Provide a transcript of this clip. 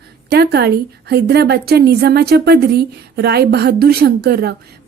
त्या काळी हैदराबादच्या निजामाच्या पदरी राय बहादूर शंकरराव.